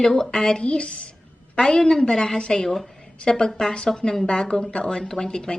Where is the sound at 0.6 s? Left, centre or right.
Left.